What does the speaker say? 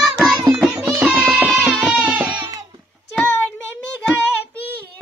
چٲنۍ مٔمی گٔیے پیٖر۔